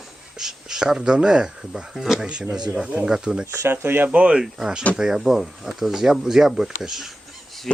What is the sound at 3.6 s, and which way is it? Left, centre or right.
Speech, right.